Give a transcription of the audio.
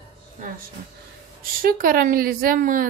Așa. Și caramelizăm.